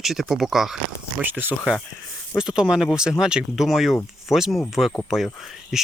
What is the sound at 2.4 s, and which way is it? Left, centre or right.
Speech, centre.